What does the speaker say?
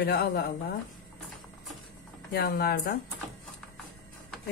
Böyle ala ala yanlardan.